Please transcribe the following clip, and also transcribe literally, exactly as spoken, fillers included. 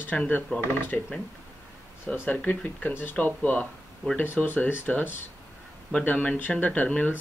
Understand the problem statement. So circuit which consists of uh, voltage source resistors, but they mentioned the terminals.